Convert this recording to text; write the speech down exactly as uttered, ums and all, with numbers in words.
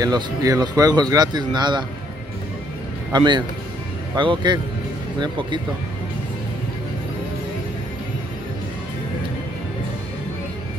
En los, y en los juegos gratis nada. A mí, ¿pago qué? Bien poquito.